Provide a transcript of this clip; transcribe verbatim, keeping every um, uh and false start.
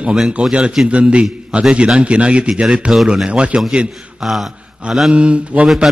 我们国家的竞争力啊，这是咱今仔日伫遮咧讨论的。我相信啊啊，咱我欲拜。